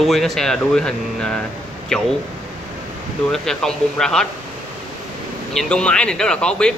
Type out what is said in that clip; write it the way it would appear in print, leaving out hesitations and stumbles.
Đuôi nó sẽ là đuôi hình trụ, đuôi nó sẽ không bung ra hết. Nhìn con máy thì rất là khó biết.